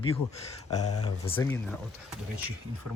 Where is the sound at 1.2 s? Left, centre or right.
Centre.